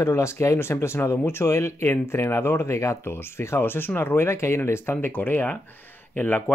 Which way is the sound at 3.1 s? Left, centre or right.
Left.